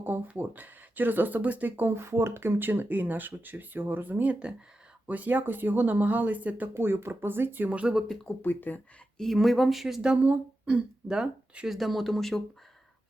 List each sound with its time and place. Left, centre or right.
0.0 s speech: right
6.7 s speech: right
7.7 s speech: right
8.0 s speech: centre
8.4 s speech: left
9.1 s speech: centre
11.1 s speech: centre
11.7 s speech: centre